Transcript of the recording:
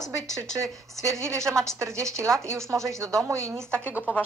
Czy stwierdzili, że ma 40 lat i już może iść do domu i nic takiego poważnego?